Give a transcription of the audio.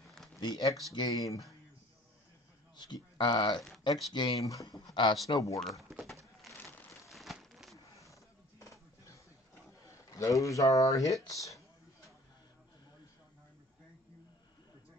The X Game snowboarder. Those are our hits.